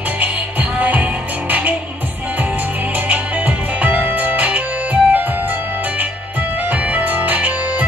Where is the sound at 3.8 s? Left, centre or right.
Right.